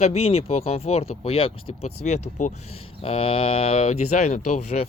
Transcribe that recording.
Кабіні, по комфорту, по якості, по цвету, по дизайну, то вже.